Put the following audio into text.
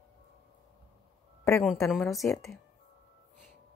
Pregunta número 7.